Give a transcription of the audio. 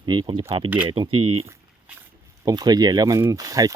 นี่ผมจะพาไปแหย่ตรงที่ ผมเคยแหย่แล้วมันไข่